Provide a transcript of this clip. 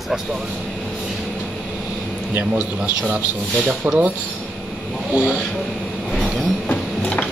Ugye mozdulat sor abszolút begyakorolt. Igen.